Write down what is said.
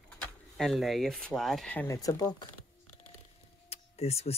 and lay it flat, and it's a book. This was